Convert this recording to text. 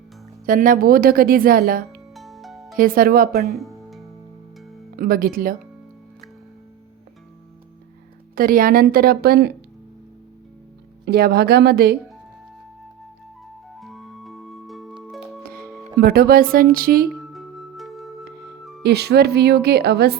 त्यांना बोध कधी झाला, हे सर्व आपण बघितलं. तर यानंतर आपण या भागामध्ये भटोबासांची ईश्वर वियोगे अवस्था.